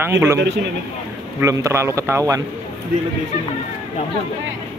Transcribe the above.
Belum dari sini nih. Belum terlalu ketahuan. Dilihat dari sini nih. Nyambung kok.